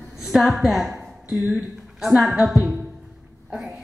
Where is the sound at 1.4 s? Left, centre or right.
Centre.